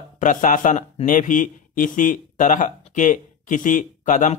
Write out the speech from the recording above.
प्रशासन ने भी इसी तरह के किसी कदम।